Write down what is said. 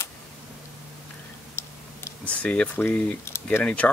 And see if we get any charge.